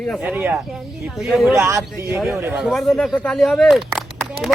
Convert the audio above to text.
Area হাত দিয়ে ওরে সবার জন্য একটা তালি হবে।